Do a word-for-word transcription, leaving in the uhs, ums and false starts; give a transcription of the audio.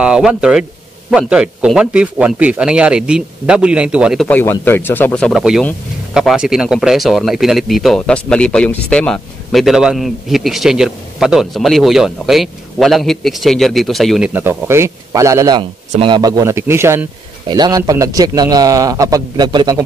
one-third, one-third. Kung one-fifth, one-fifth. Anong nangyari? D- W ninety-one, ito po ay one-third. So, sobra-sobra po yung capacity ng compressor na ipinalit dito. Tapos, mali pa yung sistema. May dalawang heat exchanger pa doon. So, mali ho yun. Okay? Walang heat exchanger dito sa unit na to. Okay? Paalala lang sa mga baguhan na technician, kailangan pag nag-check ng, uh, pag nagpalit ng